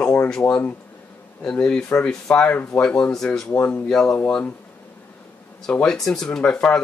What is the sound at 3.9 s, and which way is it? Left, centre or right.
Speech, centre.